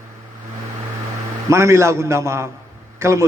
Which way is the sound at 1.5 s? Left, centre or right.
Right.